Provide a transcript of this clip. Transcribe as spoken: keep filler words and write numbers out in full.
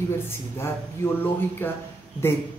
Diversidad biológica de